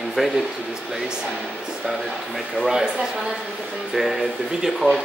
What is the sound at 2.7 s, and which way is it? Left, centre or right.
Speech, centre.